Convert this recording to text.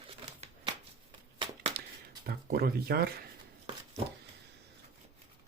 Так, Коровій Яр.